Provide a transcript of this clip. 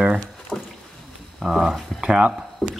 There. The cap.